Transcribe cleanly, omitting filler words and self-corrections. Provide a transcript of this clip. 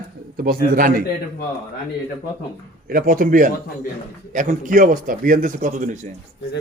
তো বলছেন যে রানী। এটা রানী, এটা প্রথম। এটা প্রথম বিয়ান। প্রথম বিয়ান দিছে। এখন কি অবস্থা? বিয়ান দিছে কতদিন হয়েছে? এটা?